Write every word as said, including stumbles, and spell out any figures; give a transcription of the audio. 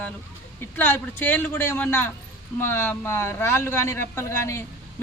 ఇట్లా ఇప్పుడు చేన్లు కూడా ఏమన్నా మా మా రాళ్ళు కానీ రప్పలు కానీ.